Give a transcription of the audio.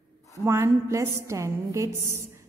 1 plus 10 gets